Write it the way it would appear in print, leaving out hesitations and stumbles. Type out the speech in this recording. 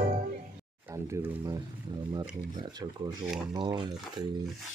Di rumah almarhum Pak Joko Suwono, RT.